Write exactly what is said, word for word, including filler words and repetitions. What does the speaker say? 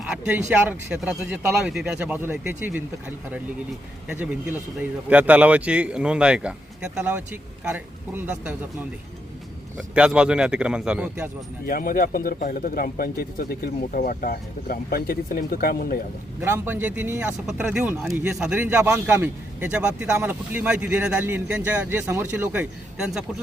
अठ्ठ्याऐंशी आर क्षेत्राचं जे तलाव आहे ते त्याच्या बाजूला आहे, त्याची भिंत खाली खरडली गेली, त्याच्या भिंतीला सुद्धा इजा त्या तलावाची नोंद आहे का? त्या तलावाची कार्य पूर्ण दस्तावेजात नोंद आहे. त्याच बाजूने अतिक्रमण चालू आहे. हो, त्याच बाजूने. यामध्ये आपण जर पाहिलं तर ग्रामपंचायतीचा देखील मोठा वाटा आहे, तर ग्रामपंचायतीचं नेमकं काय म्हणणं यावं? ग्रामपंचायतीने असं पत्र देऊन आणि हे सादरीन ज्या बांधकाम आहे याच्या बाबतीत आम्हाला कुठली माहिती देण्यात आली नाही आणि त्यांच्या जे समोरचे लोक आहे त्यांचा कुठला.